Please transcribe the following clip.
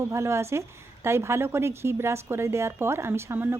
ভালো আসে। তাই ভালো করে ঘি ব্রাশ করে দেওয়ার পর আমি সামান্য